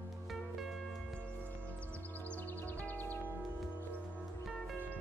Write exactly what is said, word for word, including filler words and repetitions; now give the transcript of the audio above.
(no speech)